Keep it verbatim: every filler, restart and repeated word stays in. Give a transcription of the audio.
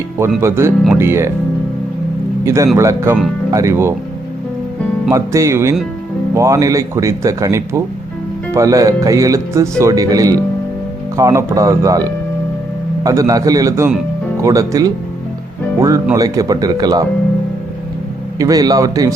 ஒன்பது முடிய. இதன் விளக்கம் அறிவோம். மத்தேயுவின் வானிலை குறித்த கணிப்பு பல கையெழுத்து சுவடிகளில் காணப்படாததால் அது நகல் எழுதும் கூடத்தில் உள் நுழைக்கப்பட்டிருக்கலாம். இவை எல்லாவற்றையும்.